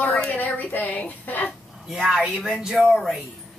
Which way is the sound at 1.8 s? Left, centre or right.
Centre.